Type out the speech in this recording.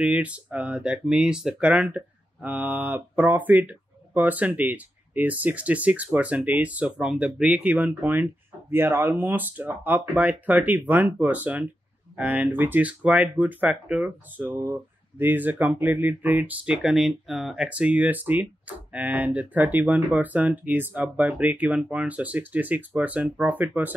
Trades, that means the current profit percentage is 66%. So from the break even point we are almost up by 31%, and which is quite good factor. So these are completely trades taken in XAUUSD, and 31% is up by break even point. So 66% profit